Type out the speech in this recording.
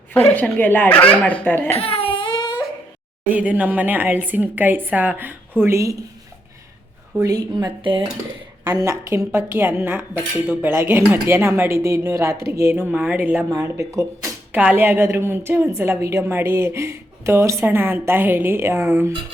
ಫಂಕ್ಷನ್ಗೆಲ್ಲ ಅಡುಗೆ ಮಾಡ್ತಾರೆ. ಇದು ನಮ್ಮನೆ ಹಳಸಿನ್ಕಾಯಿ ಹುಳಿ ಹುಳಿ ಮತ್ತು ಅನ್ನ, ಕೆಂಪಕ್ಕಿ ಅನ್ನ. ಬಟ್ ಇದು ಬೆಳಗ್ಗೆ ಮಧ್ಯಾಹ್ನ ಮಾಡಿದ್ದು, ಇನ್ನು ರಾತ್ರಿಗೆ ಏನೂ ಮಾಡಿಲ್ಲ, ಮಾಡಬೇಕು. ಖಾಲಿ ಆಗೋದ್ರ ಮುಂಚೆ ಒಂದ್ಸಲ ವೀಡಿಯೋ ಮಾಡಿ ತೋರಿಸೋಣ ಅಂತ ಹೇಳಿ.